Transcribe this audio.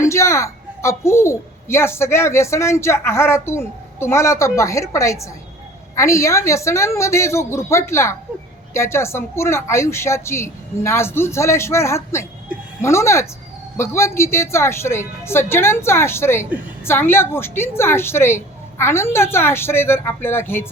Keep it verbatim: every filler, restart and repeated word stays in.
गांजा, अफू या सगळ्या व्यसनांच्या आहारातून तुम्हाला आता बाहेर पडायचं आहे. आणि या व्यसनांमध्ये जो गुरफटला त्याच्या संपूर्ण आयुष्याची नासधूस झाल्याशिवाय राहत नाही. म्हणूनच भगवद्गीतेचा आश्रय, सज्जनांचा आश्रय, चांगल्या गोष्टींचा आश्रय, आनंदाचा आश्रय जर आपल्याला घ्यायचा.